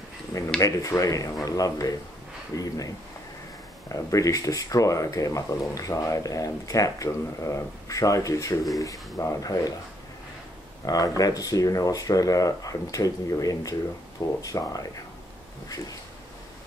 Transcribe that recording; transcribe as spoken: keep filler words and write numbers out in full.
In the Mediterranean, on a lovely evening, a British destroyer came up alongside, and the captain uh, shouted through his loud hailer, uh, "Glad to see you in Australia, I'm taking you into Port Said," which is